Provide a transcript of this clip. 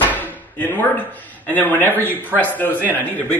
inward. And then whenever you press those in, I need a big